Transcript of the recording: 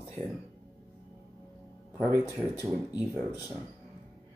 Him. Probably turn to an Evo or something.